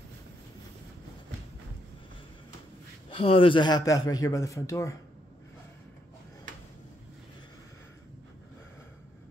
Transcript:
Oh, there's a half bath right here by the front door.